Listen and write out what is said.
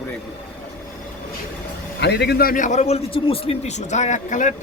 এগুলো। আর এটা কিন্তু আমি আবারও বলে দিচ্ছি, মুসলিম টিস্যু, যা এক কালার।